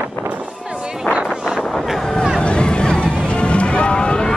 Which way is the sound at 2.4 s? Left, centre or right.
Left.